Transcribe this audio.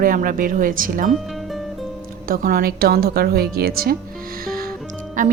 আমরা বের হয়েছিলাম, তখন অনেকটা অন্ধকার হয়ে গিয়েছে। আমি।